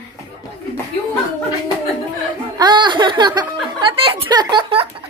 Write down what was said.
Ah, Ate.